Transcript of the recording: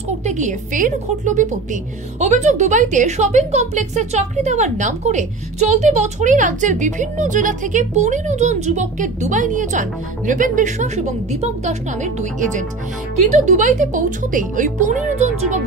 করতে গিয়ে ফের ঘটল বিপত্তি। অভিযোগ, দুবাইতে শপিং কমপ্লেক্সে চাকরি দেওয়ার নাম করে চলতি বছরই রাজ্যের বিভিন্ন জেলা থেকে 15 জন যুবককে দুবাই নিয়ে যান নৃপেন বিশ্বাস এবং দীপক দাস নামের দুই এজেন্ট। কিন্তু দুবাইতে পৌঁছতেই ওই 15 জন যুবক